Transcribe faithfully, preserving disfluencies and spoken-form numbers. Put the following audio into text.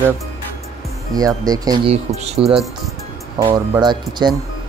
ये आप देखें जी, खूबसूरत और बड़ा किचन।